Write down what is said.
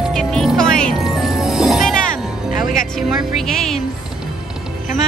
Give me coins. Spin them. Oh, we got 2 more free games. Come on.